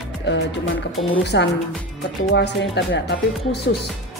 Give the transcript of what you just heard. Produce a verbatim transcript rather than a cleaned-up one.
E, cuman kepengurusan ketua sini, tapi tapi khusus.